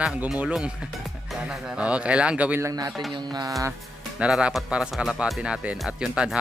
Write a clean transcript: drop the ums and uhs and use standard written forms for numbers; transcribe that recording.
Gumulong. Sana, sana. Oo, kailangan gawin lang natin yung nararapat para sa kalapati natin at yung tadhana.